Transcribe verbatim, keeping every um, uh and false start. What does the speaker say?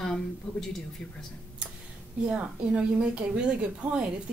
Um, what would you do if you were president? Yeah, you know, you make a really good point. If